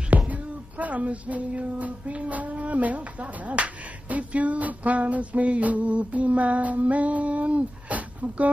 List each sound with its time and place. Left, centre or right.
0.3 s speech: right